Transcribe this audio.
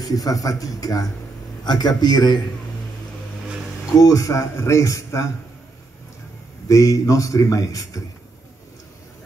Si fa fatica a capire cosa resta dei nostri maestri.